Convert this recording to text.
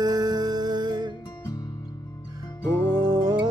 Oh.